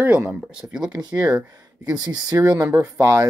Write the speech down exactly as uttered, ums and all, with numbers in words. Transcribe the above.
Serial number. So if you look in here, you can see serial number five.